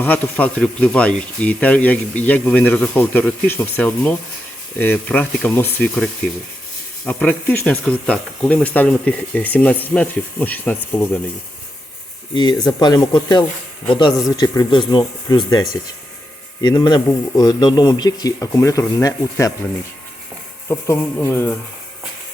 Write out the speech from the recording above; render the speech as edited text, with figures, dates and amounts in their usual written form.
Багато факторів впливають, і те, як би ви не розраховували теоретично, все одно практика вносить свої корективи. А практично я скажу так, коли ми ставимо тих 17 метрів, ну 16,5, і запалюємо котел, вода зазвичай приблизно плюс 10. І на мене був на одному об'єкті акумулятор не утеплений. Тобто.